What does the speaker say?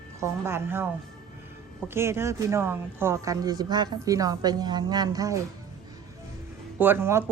ของบ้านเฮา โอเคเด้อพี่น้อง พ้อกัน เดี๋ยวสิพาพี่น้องไปย่างงานไทย ปวดหัว